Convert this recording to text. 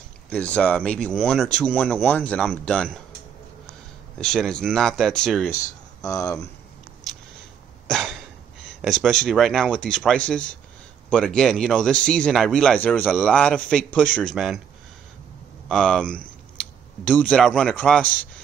Is maybe 1 or 2 1-to-1s, and I'm done. This shit is not that serious. Especially right now with these prices. But again, you know, this season I realized there was a lot of fake pushers, man. Dudes that I run across.